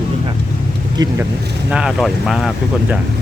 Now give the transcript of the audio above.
นี่ค่ะ กินกันน่าอร่อยมากทุกคนจ้ะ